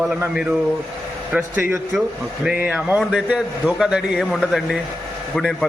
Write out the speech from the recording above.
కావాలన్నా మీరు ట్రస్ట్ చేయొచ్చు. మీ అమౌంట్ అయితే దోకాదడి ఏమి ఉండదండి. ఇప్పుడు నేను